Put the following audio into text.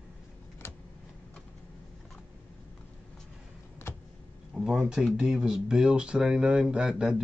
Vontae Davis, Bills to 99. That